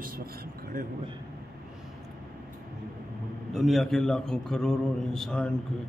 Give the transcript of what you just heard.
इस वक्त हम खड़े हुए हैं। दुनिया के लाखों करोड़ों इंसान के।